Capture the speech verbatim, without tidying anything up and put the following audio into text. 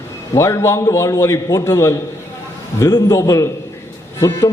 வாழ்வாங்கு வாழ்வோரை போற்றுதல், விருந்தோம்பல், சுற்றம்.